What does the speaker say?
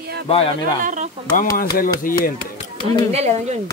Vaya, mira, vamos a hacer lo siguiente. Prendele, don Johnny.